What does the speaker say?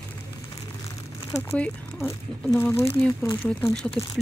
Такой новогоднее кружево. Там что-то.